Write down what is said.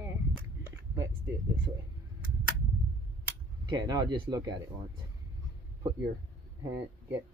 Let's do it this way. Okay, now just look at it once. Put your hand, get.